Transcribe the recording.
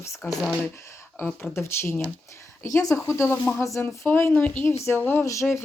Сказали продавчиня. Я заходила в магазин "Файно" і взяла вже.